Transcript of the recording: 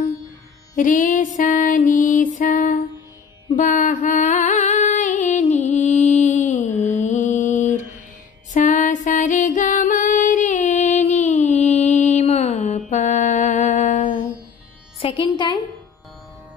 रे सा नी सा बहाए नीर, सा सा रे ग म रे नी म प। Second time.